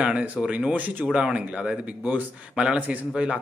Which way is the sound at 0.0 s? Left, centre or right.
Right.